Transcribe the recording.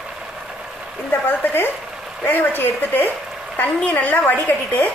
இந்த பதத்துக்கு வேக வச்சு எடுத்துட்டு தண்ணியை நல்லா வடிகட்டிட்டு.